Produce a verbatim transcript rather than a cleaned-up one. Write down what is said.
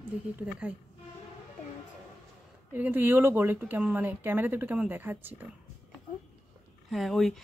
দেখি একটু দেখাই। এটা কিন্তু ইয়েলো গোল্ড, একটু কেমন মানে ক্যামেরাতে একটু কেমন দেখাচ্ছি তো। হ্যাঁ, ওই।